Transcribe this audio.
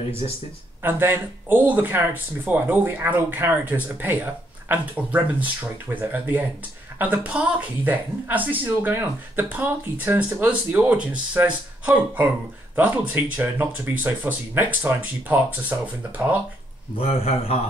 Existed. And then all the characters from before and all the adult characters appear and remonstrate with her at the end. And the Parkie then, as this is all going on, the Parkie turns to us, the audience, and says, "Ho, ho, that'll teach her not to be so fussy next time she parks herself in the park." Whoa, ho, ha.